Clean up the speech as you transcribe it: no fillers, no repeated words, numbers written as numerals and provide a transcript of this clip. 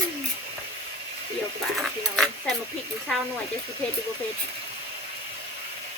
เปรี้ยวปากพี่น้อง ใส่หมากพริกอยู่ 20 หน่วย จักสิเผ็ดหรือบ่เผ็ด